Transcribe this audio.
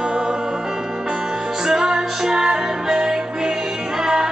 Sunshine, make me happy.